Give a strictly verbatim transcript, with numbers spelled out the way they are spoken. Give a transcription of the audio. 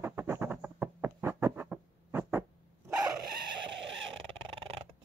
(no speech)